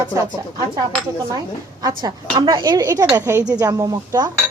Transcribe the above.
আচ্ছা আচ্ছা আচ্ছা, আপাতত নাই। আচ্ছা, আমরা এটা দেখাই, এই যে জাম্বো মগটা।